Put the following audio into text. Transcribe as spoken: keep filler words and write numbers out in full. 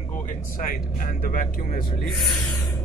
Go inside and the vacuum has released.